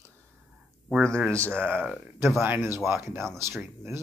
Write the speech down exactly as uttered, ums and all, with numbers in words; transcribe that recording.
Where there's uh, Divine is walking down the street, and there's